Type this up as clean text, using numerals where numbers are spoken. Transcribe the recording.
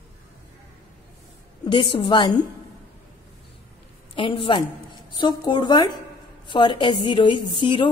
This 1 and 1. So code word for S0 is 0.